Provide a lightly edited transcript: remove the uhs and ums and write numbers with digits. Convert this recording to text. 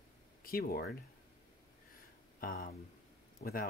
keyboard without